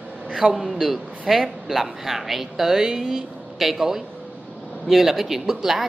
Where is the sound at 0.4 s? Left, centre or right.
Centre.